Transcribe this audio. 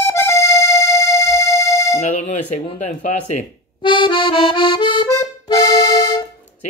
Un adorno de segunda en fase. ¿Sí?